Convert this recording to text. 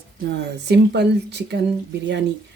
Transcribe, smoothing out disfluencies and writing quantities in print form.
Simple chicken biryani.